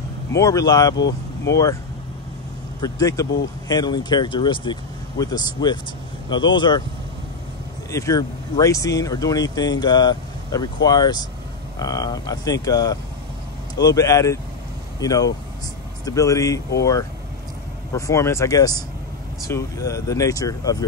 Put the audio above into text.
More reliable, more predictable handling characteristic with the Swift. Now those are, if you're racing or doing anything that requires, I think, a little bit added, you know, stability or performance, I guess, to the nature of your